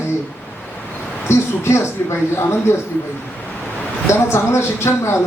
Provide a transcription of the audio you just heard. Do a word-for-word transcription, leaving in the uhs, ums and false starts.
आहे ती सुखी असली पाहिजे, आनंदी असली पाहिजे, त्यांना चांगलं शिक्षण मिळालं.